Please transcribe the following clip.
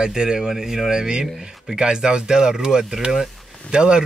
I did it when, you know what I mean? Yeah. But guys, that was Delarua Drilling. Dela